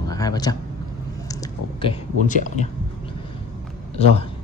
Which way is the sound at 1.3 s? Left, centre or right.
Centre.